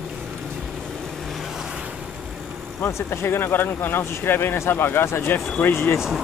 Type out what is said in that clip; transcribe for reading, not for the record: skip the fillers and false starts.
Mano, você tá chegando agora no canal, se inscreve aí nessa bagaça, Jeff Crazy, esse.